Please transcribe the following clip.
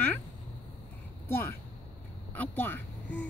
Yeah. Yeah.